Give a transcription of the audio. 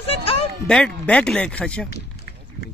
Back leg خچہ۔